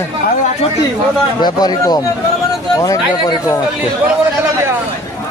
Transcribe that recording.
ব্যাপারই কম, অনেক ব্যাপারই কম আজকে।